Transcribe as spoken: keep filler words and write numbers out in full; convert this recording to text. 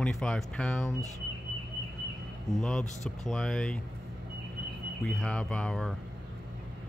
twenty-five pounds, loves to play. We have our